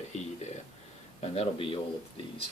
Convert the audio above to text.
E there, and that'll be all of these.